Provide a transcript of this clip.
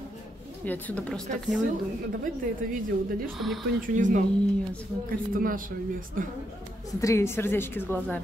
Я отсюда просто так не уйду. Ну, давай ты это видео удалишь, чтобы никто ничего не знал. Нет, смотри. Катя, это наше место. Смотри, сердечки с глазами.